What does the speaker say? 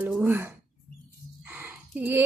ये।